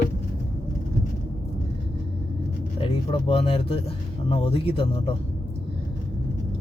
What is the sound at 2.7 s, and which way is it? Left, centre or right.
Speech, left.